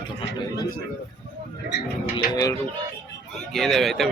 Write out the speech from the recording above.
లేరు. గేదె అయితే.